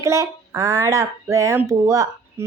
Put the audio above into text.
ആടാ വേഗം പോവാ.